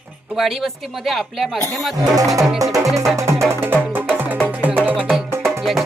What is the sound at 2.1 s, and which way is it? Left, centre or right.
Music, right.